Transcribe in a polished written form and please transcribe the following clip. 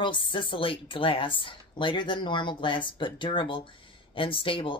Silicate glass, lighter than normal glass, but durable and stable.